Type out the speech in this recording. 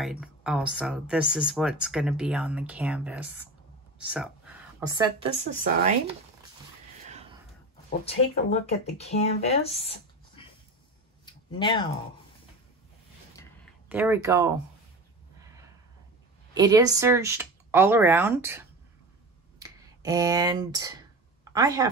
Also, this is what's going to be on the canvas. So I'll set this aside. We'll take a look at the canvas now. There we go. It is serged all around, and I have